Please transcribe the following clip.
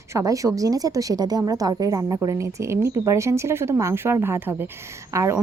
সবাই সবজি এনেছে, তো সেটা দিয়ে আমরা তরকারি রান্না করে নিয়েছি। এমনি প্রিপারেশান ছিল শুধু মাংস আর ভাত হবে, আর।